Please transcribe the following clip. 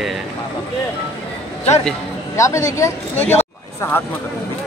Sir यहाँ पे देखिए। ऐसा हाथ मत रखो।